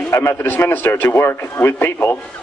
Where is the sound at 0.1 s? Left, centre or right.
Left.